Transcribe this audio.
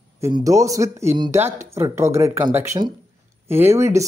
In those with intact retrograde conduction, AV